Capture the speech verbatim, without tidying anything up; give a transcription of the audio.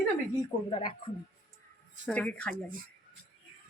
আমি রিল করবো তার এক্ষুনি। এটাকে খাই আগে।